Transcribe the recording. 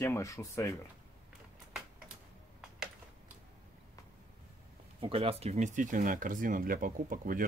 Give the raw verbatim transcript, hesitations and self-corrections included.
Системой Shoe Saver. У коляски вместительная корзина для покупок, выдерживает.